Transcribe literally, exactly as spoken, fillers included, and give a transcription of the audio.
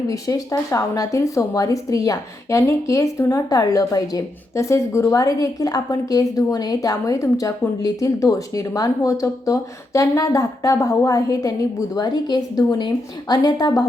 विशेषतः श्रावणातील सोमवारी स्त्रिया यांनी केस धुणं टाळलं पाहिजे. तसेच गुरुवारी देखील आपण केस धुवू नये, त्यामुळे तुमच्या कुंडलीतील दोष निर्माण होऊ शकतो. ज्यांना धाकटा भाऊ आहे त्यांनी बुधवारी केस धुवू नये, अन्यथा भाऊ.